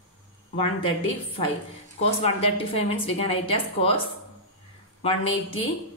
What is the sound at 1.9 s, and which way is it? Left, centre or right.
A woman's voice, centre.